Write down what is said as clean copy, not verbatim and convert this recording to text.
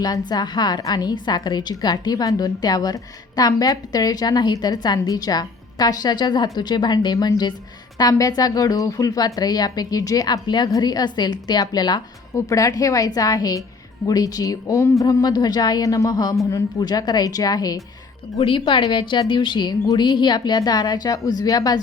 फुलांचा हार आणि साखरेची गाठी बांधून त्यावर तांब्या पितळेच्या नाही तर चांदीच्या काशाच्या धातूचे भांडे म्हणजेच तांब्याचा गडू, फुलपात्र यापैकी जे आपल्या घरी असेल ते आपल्याला उपडा ठेवायचा आहे. गुढीची ओम ब्रह्मध्वजाय नमः म्हणून पूजा करायची आहे. गुढीपाडव्याच्या दिवशी गुढी ही आपल्या दाराच्या उजव्या बाजू.